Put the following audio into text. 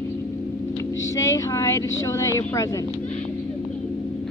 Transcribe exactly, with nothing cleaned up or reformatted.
Say hi to show that you're present.